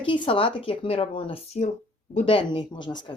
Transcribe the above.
Такий салатик, як ми робимо на стіл, буденний, можна сказати.